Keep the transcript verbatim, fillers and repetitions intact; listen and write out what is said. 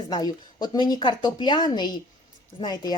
Знаю, от мені картопляний, знаєте, я.